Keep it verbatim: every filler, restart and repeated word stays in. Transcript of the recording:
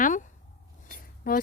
ม โล